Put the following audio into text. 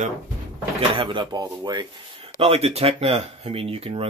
Up. You gotta have it up all the way. Not like the Tekna. I mean, you can run